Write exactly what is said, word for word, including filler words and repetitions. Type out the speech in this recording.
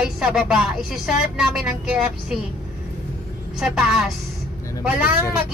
Sa baba. Isi-serve namin ang K F C sa taas. Walang mag